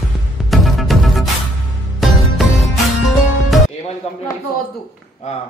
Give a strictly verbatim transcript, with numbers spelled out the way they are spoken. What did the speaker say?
ఏమని కంప్లైంట్? నాకు వద్దు. ఆ.